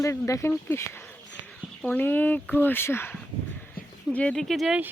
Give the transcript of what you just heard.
দেখেন কি অনেক কুয়াশা, যেদিকে যাই।